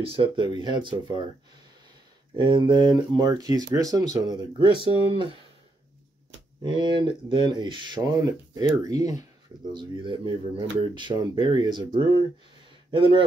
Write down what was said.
Set that we had so far. And then Marquis Grissom, so another Grissom. And then a Sean Berry, for those of you that may have remembered Sean Berry as a Brewer. And then